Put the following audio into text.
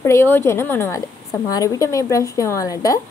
ප්‍රයෝජන මොනවද? සමහර විට මේ ප්‍රශ්නේ ඔයාලට.